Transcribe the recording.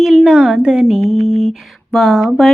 நாதனே வா.